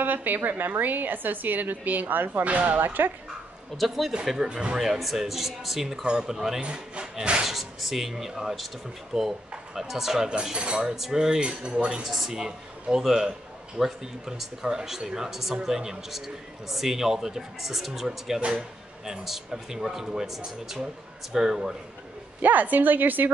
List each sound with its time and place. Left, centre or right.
0.0 s a woman's voice: right
2.4 s speech: right
2.8 s speech: right
3.7 s speech: centre
4.5 s cutlery: right
4.7 s a man's voice: centre
6.0 s a man's voice: centre
6.6 s cutlery: right
7.4 s a man's voice: centre
10.2 s cutlery: centre
11.0 s a man's voice: centre
12.0 s a man's voice: centre
22.4 s a woman's voice: right